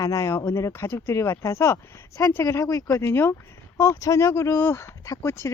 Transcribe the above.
않아요. 오늘은 가족들이 맡아서 산책을 하고 있거든요. 저녁으로 닭꼬치를.